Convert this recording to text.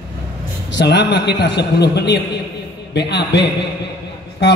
Selama kita 10 menit BAB.